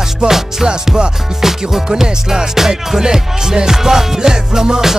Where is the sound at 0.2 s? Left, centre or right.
Right.